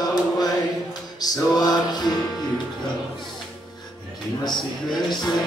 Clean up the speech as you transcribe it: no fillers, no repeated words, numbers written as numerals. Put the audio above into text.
Away, so I'll keep you close and keep my secrets safe.